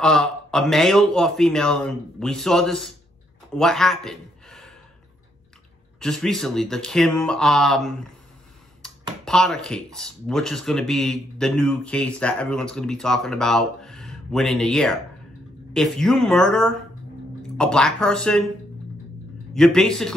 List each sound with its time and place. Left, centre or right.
0.0 s speech: centre
5.9 s speech: centre
8.8 s computer keyboard: centre
9.2 s speech: centre
19.5 s speech: centre